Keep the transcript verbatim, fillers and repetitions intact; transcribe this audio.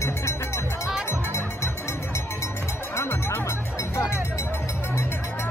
Aman, aman.